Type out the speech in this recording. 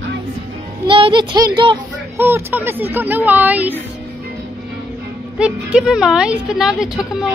No, they turned off. Poor Thomas has got no eyes. They give him eyes, but now they took them